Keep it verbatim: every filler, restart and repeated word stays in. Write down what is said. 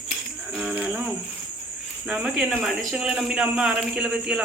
ஆனாலும் நமக்கு என்ன, மனுஷங்களை நம்பி நம்ம ஆரம்பிக்கல பற்றியெல்லாம்.